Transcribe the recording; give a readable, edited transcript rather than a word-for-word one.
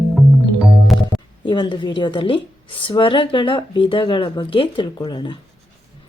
ಈ ಒಂದು ವಿಡಿಯೋದಲ್ಲಿ ಸ್ವರಗಳ ವಿಧಗಳ ಬಗ್ಗೆ ತಿಳ್ಕೊಳ್ಳೋಣ.